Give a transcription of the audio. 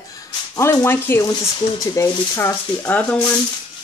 Only one kid went to school today because the other one,